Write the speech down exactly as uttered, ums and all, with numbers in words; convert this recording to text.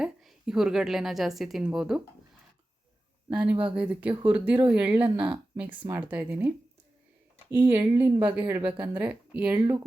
ಈ ಹುರ್ಗಡ್ಲೆನ ಜಾಸ್ತಿ ತಿನ್ಬೋದು. ನಾನಿವಾಗ ಇದಕ್ಕೆ ಹುರಿದಿರೋ ಎಳ್ಳನ್ನು ಮಿಕ್ಸ್ ಮಾಡ್ತಾಯಿದ್ದೀನಿ. ಈ ಎಳ್ಳಿನ ಬಗ್ಗೆ ಹೇಳಬೇಕಂದ್ರೆ ಎಳ್ಳು.